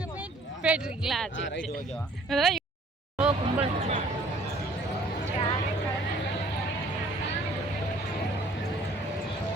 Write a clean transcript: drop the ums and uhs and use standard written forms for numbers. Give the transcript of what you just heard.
போயிட்டு இருக்கீங்களா? சரி சரி. அதெல்லாம் ஓ கும்பல்.